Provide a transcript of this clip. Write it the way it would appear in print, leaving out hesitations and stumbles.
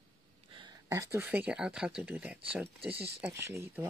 I have to figure out how to do that. So this is actually the